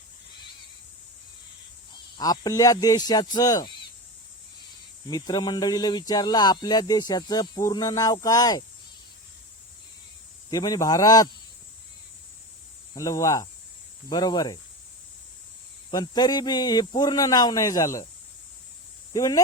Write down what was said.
आपल्या देशाचं, मित्रमंडळीला विचारलं, आपल्या देशाचं पूर्ण नाव काय? ते म्हणे भारत. म्हणलं वा, बरोबर आहे, पण तरी बी हे पूर्ण नाव नाही झालं. ते म्हणे.